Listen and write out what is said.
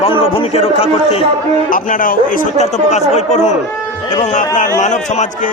বঙ্গভূমিকে রক্ষা করতে আপনারাও এই সত্যার্থ প্রকাশ বই পড়ুন এবং আপনার মানব সমাজকে।